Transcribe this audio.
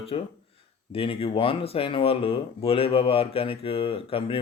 దీనికి ఓనర్స్ అయిన వాళ్ళు భోలేబాబా ఆర్గానిక్ కంపెనీ.